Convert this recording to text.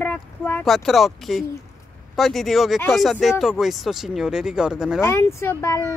Quattrocchi. Poi ti dico che cosa ha detto questo signore, ricordamelo. Enzo.